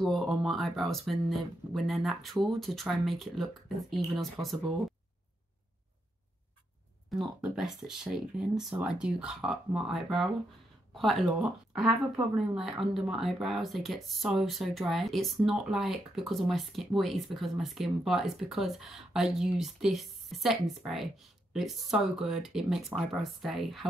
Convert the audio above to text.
Draw on my eyebrows when they're natural to try and make it look as even as possible. I'm not the best at shaving, so I do cut my eyebrow quite a lot. I have a problem like under my eyebrows, they get so dry. It's not like because of my skin, well it is because of my skin, but it's because I use this setting spray. It's so good, it makes my eyebrows stay.